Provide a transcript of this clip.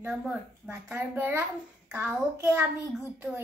নমর মাথার বেড়াম কাউকে আমি গুতো।